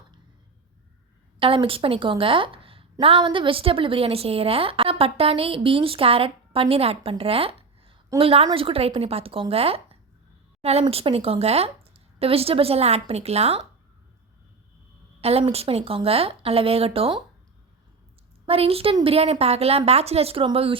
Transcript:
நல்லா மிக்ஸ் பண்ணிக்கோங்க. நான் வந்து வெஜிடபிள் பிரியாணி செய்கிறேன். பட்டாணி, பீன்ஸ், கேரட், பன்னீர் ஆட் பண்ணுறேன். உங்களுக்கு நான்வெஜ்ஜுக்கும் ட்ரை பண்ணி பார்த்துக்கோங்க. நல்லா மிக்ஸ் பண்ணிக்கோங்க. இப்போ வெஜிடபிள்ஸ் எல்லாம் ஆட் பண்ணிக்கலாம். நல்லா மிக்ஸ் பண்ணிக்கோங்க. நல்லா வேகட்டும். மாதிரி இன்ஸ்டன்ட் பிரியாணி பேக்கெல்லாம் பேச்சுலர்ஸ்க்கு ரொம்ப யூஸ்.